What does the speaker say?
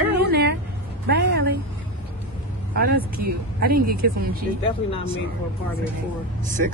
In there, barely. Oh, that's cute. I didn't get kissed on the cheek. It's definitely not made for a party of four. Six.